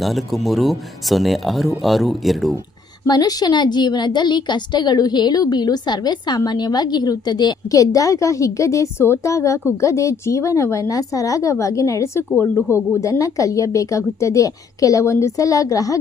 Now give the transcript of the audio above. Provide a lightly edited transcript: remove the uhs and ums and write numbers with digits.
430662. ಮನುಷ್ಯನ ಜೀವನದಲ್ಲಿ ಕಷ್ಟಗಳು ಏಳು ಬೀಳು ಸರ್ವೇ ಸಾಮಾನ್ಯವಾಗಿ ಇರುತ್ತದೆ. ಗೆದ್ದಾಗ ಹಿಗ್ಗದೆ, ಸೋತಾಗ ಕುಗ್ಗದೆ ಜೀವನವನ್ನು ಸರಾಗವಾಗಿ ನಡೆಸಿಕೊಂಡು ಹೋಗುವುದನ್ನು ಕಲಿಯಬೇಕಾಗುತ್ತದೆ. ಕೆಲವೊಂದು ಸಲ ಗ್ರಹ.